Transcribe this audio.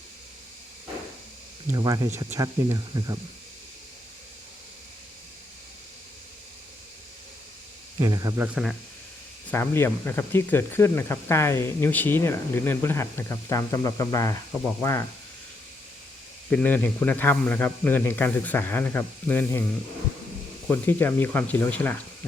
เดี๋ยววาดให้ชัดๆนิดนึงนะครับ นี่นะครับลักษณะ สามเหลี่ยมนะครับที่เกิดขึ้นนะครับใต้นิ้วชี้เนี่ยหรือเนินพฤหัสนะครับ ตามตำรับตำราก็บอกว่า เป็นเนินแห่งคุณธรรมนะครับ เนินแห่งการศึกษานะครับ เนินแห่ง คนที่จะมีความเฉลียวฉลาด